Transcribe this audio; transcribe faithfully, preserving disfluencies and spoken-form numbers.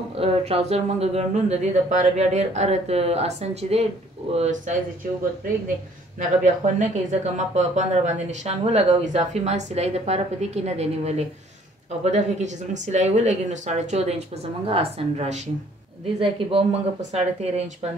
Trouser مونږ ګنډون د دې دپاره بیا ډېر ارت اسن چې دی سایز چې اوږد پرېږدي هغه بیا خوند نه کوي، ځکه ما په پندره باندې نشان ولګاو، اضافي ما سلایي دپاره په دې کې نه دی نیولی. او په دغه کې چې زموږ سلایي ولګي نو ساړه چوده انچ په زمونږ آسن راشي. دې ځای کې به هم موږ په ساړه تیره انچ باندې.